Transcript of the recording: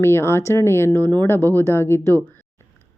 ಆಚರಣೆಯನ್ನು ನೋಡಬಹುದಾಗಿದ್ದು.